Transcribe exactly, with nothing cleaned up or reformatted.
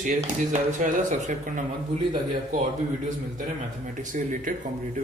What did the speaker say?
Share कीजिए ज़्यादा से ज़्यादा, सब्सक्राइब करना मत भूलिए ताकि आपको और भी वीडियोस मिलते रहे मैथमेटिक्स से रिलेटेड कॉम्पिटिटिव।